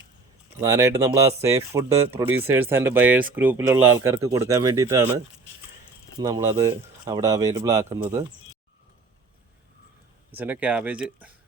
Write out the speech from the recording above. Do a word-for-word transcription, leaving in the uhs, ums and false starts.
പ്രധാനമായിട്ട് നമ്മൾ ആ Safe Food Producers and Buyers ഗ്രൂപ്പിലുള്ള ആൾക്കാർക്ക് കൊടുക്കാൻ വേണ്ടിയിട്ടാണ് നമ്മളത് അവിടെ അവൈലബിൾ ആക്കുന്നത്. അച്ഛന്റെ ക്യാബേജ്.